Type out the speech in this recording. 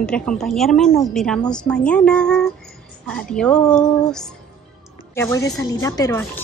Siempre acompañarme. Nos miramos mañana. Adiós. Ya voy de salida, pero aquí.